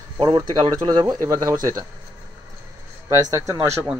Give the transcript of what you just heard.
পরবর্তী কালারে চলে যাবো। এবার দেখা হচ্ছে এটা প্রাইস থাকছে 950।